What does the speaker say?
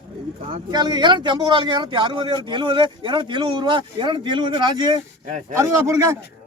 கேளுங்க. 250 ரூபாய்ங்க. 260, 270, 270 ரூபா, 270 ராஜு. 60 ரூபா போடுங்க.